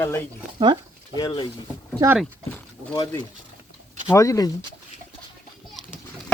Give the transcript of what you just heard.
લઈ ગઈ. હા. ઘેર લઈ ગઈ. ક્યારે? હોદી. હોજી લઈ ગઈ.